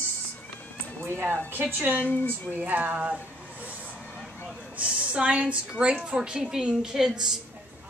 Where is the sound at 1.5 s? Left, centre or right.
Right; by 7.3 s centre.